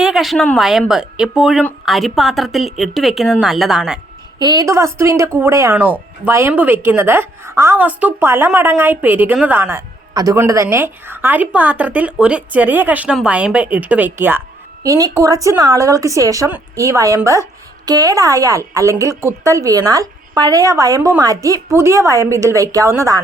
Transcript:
കഷ്ണം വയമ്പ് എപ്പോഴും അരിപ്പാത്രത്തിൽ ഇട്ടുവെക്കുന്നത് നല്ലതാണ്. ഏതു വസ്തുവിന്റെ കൂടെയാണോ വയമ്പ് വെക്കുന്നത് ആ വസ്തു പല മടങ്ങായി പെരുകുന്നതാണ്. അതുകൊണ്ട് തന്നെ അരിപ്പാത്രത്തിൽ ഒരു ചെറിയ കഷ്ണം വയമ്പ് ഇട്ട് വെക്കുക. ഇനി കുറച്ച് നാളുകൾക്ക് ശേഷം ഈ വയമ്പ് കേടായാൽ അല്ലെങ്കിൽ കുത്തൽ വീണാൽ പഴയ വയമ്പ് മാറ്റി പുതിയ വയമ്പ് ഇതിൽ വയ്ക്കാവുന്നതാണ്.